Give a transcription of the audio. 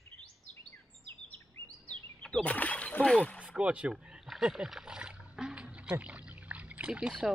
Тоба. О, скочив. І пішов.